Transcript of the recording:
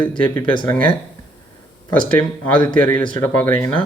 JP பேசுகிறேங்க. First time Aditya real எஸ்டேட்டை பார்க்குறீங்கன்னா.